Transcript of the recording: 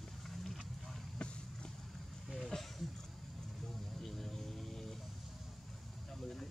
អី។